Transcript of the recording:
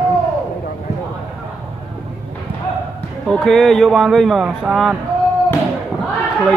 អូខេ យកបានវិញមកស្អាត។